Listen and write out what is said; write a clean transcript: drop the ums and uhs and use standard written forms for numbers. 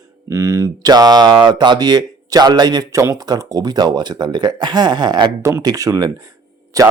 তা দিয়ে 4 লাইনের চমৎকার কবিতাও আছে তার লেখায়। হ্যাঁ হ্যাঁ, একদম ঠিক শুনলেন। 4